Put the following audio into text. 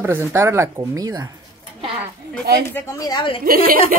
Presentar la comida. Esta comida, hable.